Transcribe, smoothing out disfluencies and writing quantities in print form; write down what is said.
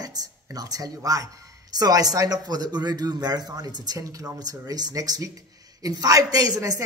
And I'll tell you why. So I signed up for the Ooredoo Marathon. It's a 10-kilometer race next week in 5 days. And I said,